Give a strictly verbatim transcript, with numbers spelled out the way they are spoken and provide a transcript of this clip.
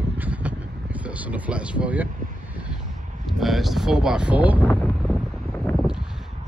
If that's enough letters for you. Uh, it's the four by four.